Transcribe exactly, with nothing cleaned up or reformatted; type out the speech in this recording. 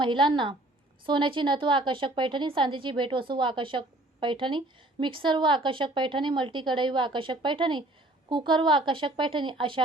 महिलांना सोन्याची नथ व आकर्षक पैठणी, चांदीची भेटवस्तू व आकर्षक पैठणी, मिक्सर व आकर्षक पैठणी, मल्टी कढई व आकर्षक पैठणी, कुकर व आकर्षक पैठणी अशा.